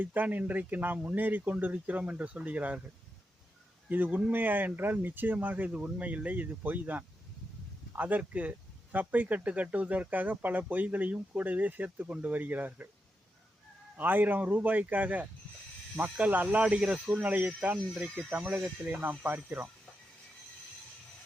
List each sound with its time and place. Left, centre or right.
0.0 s speech: right
3.8 s speech: right
13.9 s speech: right
17.8 s speech: centre
18.3 s speech: centre